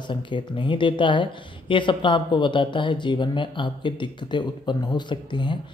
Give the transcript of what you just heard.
संकेत नहीं देता है। ये सपना आपको बताता है जीवन में आपकी दिक्कतें उत्पन्न हो सकती हैं।